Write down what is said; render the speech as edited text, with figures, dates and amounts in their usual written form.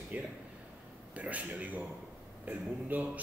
quiera. Pero si yo digo, el mundo